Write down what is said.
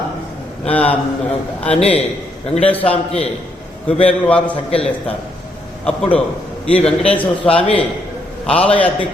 అని వెంకటేశ్వర స్వామికి కుబేరుల వారు సంకెళ్ళేస్తారు. అప్పుడు ఈ వెంకటేశ్వర స్వామి ఆలయ.